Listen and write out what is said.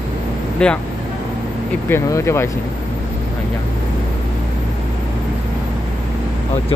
一边都是吊牌型，一样。哦。